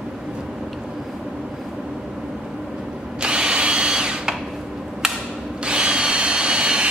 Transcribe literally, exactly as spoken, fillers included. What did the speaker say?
(no speech)